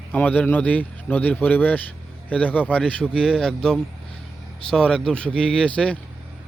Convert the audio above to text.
আমাদের নদীর পরিবেশ। এ দেখো পানি শুকিয়ে একদম শহর একদম শুকিয়ে গিয়েছে।